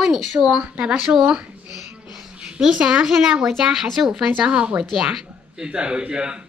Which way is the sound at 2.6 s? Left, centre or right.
Centre.